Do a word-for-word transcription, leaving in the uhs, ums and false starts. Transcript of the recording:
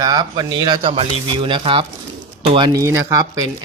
ครับวันนี้เราจะมารีวิวนะครับ ตัวนี้นะครับเป็น